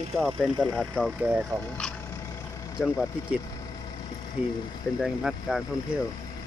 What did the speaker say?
นี่ก็เป็นตลาดเก่าแก่ของ จังหวัดพิจิตร อีกทีเป็นแหล่งนัดการท่องเที่ยว